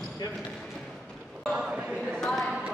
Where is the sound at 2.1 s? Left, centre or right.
Centre.